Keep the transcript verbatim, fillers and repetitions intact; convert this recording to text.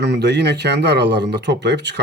De yine kendi aralarında toplayıp çıkar.